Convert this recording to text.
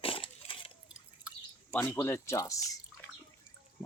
পানি ফলের চাষ।